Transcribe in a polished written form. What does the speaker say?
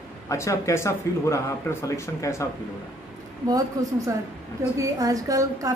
अच्छा, अब कैसा फील हो रहा है आफ्टर सिलेक्शन, कैसा फील हो रहा है? बहुत खुश हूँ सर, क्योंकि आजकल।